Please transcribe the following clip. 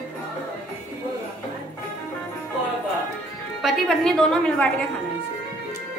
पति पत्नी दोनों मिल बांट के खाना है।